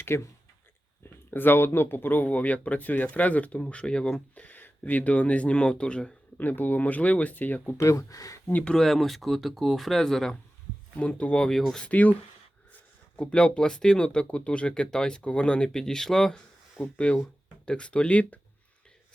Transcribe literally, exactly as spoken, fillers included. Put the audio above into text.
Заодно попробував, як працює фрезер, тому що я вам відео не знімав, теж не було можливості. Я купив дніпроемовського такого фрезера, монтував його в стіл. Купляв пластину таку теж китайську, вона не підійшла. Купив текстоліт.